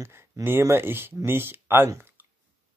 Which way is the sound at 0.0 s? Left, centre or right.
Right.